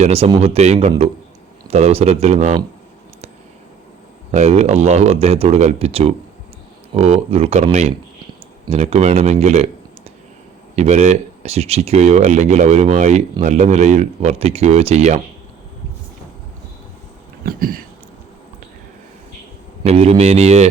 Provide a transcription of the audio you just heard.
ജനസമൂഹത്തെയും കണ്ടു. തദവസരത്തിൽ നാം, അതായത് അള്ളാഹു അദ്ദേഹത്തോട് കൽപ്പിച്ചു, ഓ ദുൽഖർനൈൻ, നിനക്ക് വേണമെങ്കിൽ ഇവരെ ശിക്ഷിക്കുകയോ അല്ലെങ്കിൽ അവരുമായി നല്ല നിലയിൽ വർത്തിക്കുകയോ ചെയ്യാം. നബി തിരുമേനിയെ